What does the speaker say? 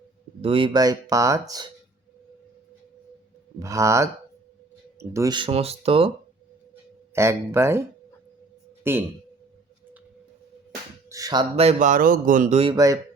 2/5 ভাগ দুই সমস্ত 1/3। 7/12 গুণ দুই বাই।